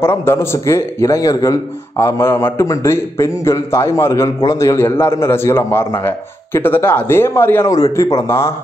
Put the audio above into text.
அப்புறம் தனுஷுக்கு இளைஞர்கள் மட்டுமின்றி பெண்கள், தாய்மார்கள், குழந்தைகள் எல்லாருமே ரசிகர்களாக மாறினாங்க. கிட்டத்தட்ட அதே மாதிரியான ஒரு வெற்றி படம் தான்.